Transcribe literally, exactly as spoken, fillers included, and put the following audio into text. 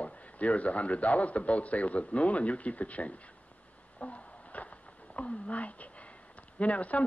Here is a hundred dollars. The boat sails at noon, and you keep the change. Oh, oh, Mike. You know, some.